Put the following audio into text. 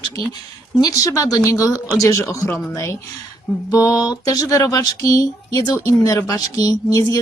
Nie trzeba do niego odzieży ochronnej, bo te żywe robaczki jedzą inne robaczki, nie zjedzą.